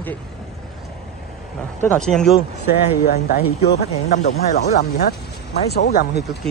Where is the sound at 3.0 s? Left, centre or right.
Left.